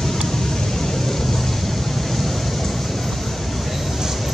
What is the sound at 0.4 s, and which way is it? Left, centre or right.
Vehicle, centre.